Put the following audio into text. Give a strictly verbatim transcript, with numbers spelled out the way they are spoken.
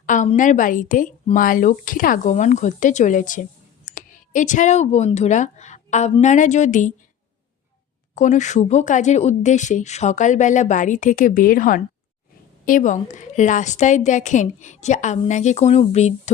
আপনার বাড়িতে মা লক্ষ্মীর আগমন ঘটতে চলেছে। এছাড়াও বন্ধুরা, আপনারা যদি কোনো শুভ কাজের উদ্দেশ্যে সকালবেলা বাড়ি থেকে বের হন এবং রাস্তায় দেখেন যে আপনাকে কোনো বৃদ্ধ।